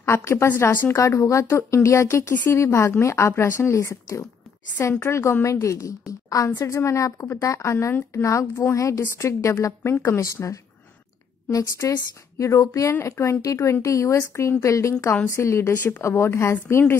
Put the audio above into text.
आपके पास ration card होगा तो इंडिया के किसी भी भाग में आप राशन ले सकते हो, सेंट्रल गवर्नमेंट देगी। आंसर जो मैंने आपको बताया अनंत नाग, वो है district development commissioner. Next is European 2020 US Green Building Council Leadership Award has been